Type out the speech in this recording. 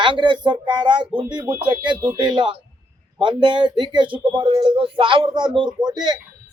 ಕಾಂಗ್ರೆಸ್ ಸರ್ಕಾರ ಗುಂಡಿ ಮುಚ್ಚಕ್ಕೆ ದುಡ್ಡಿಲ್ಲ. ಮೊನ್ನೆ DK Shivakumar ಹೇಳಿದ್ರು 1100 ಕೋಟಿ.